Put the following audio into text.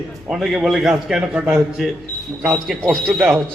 অনেকে বলে গাছ কেন কাটা হচ্ছে, গাছকে কষ্ট দেওয়া হচ্ছে।